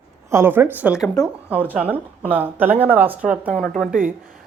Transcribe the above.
Hello friends, welcome to our channel. మన తెలంగాణ రాష్ట్ర వ్యాప్తంగా ఉన్నటువంటి